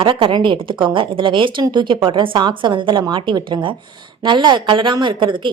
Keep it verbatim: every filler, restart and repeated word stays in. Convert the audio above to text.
அரை கரண்டி எடுத்துக்கோங்க. இதில் வேஸ்ட்டுன்னு தூக்கி போடுற சாக்ஸை வந்து இதில் மாட்டி விட்டுருங்க. நல்லா கலராமல் இருக்கிறதுக்கு.